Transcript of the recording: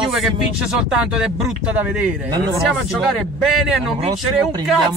Juve che vince soltanto ed è brutta da vedere. Iniziamo a giocare bene e non vincere un cazzo.